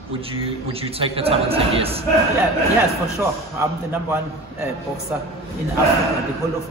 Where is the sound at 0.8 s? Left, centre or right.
Centre.